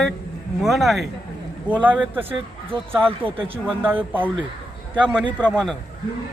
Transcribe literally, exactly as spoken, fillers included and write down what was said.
एक म्हण आहे, बोलावे तसे जो चालतो त्याची वंदावे पावले. त्या म्हणीप्रमाणे.